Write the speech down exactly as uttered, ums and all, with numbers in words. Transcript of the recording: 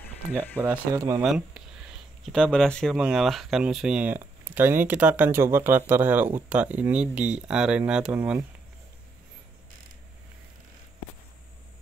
Ya, berhasil teman-teman. Kita berhasil mengalahkan musuhnya ya. Kali ini kita akan coba karakter hero Uta ini di arena teman-teman.